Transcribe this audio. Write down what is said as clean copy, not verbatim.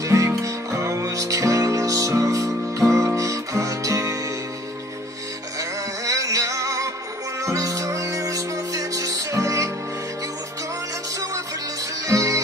I was careless, I forgot I did. And now, when all is done, there is nothing to say. You have gone and so effortlessly.